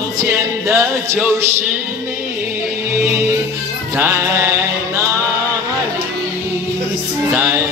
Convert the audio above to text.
前的就是你，在哪里？在。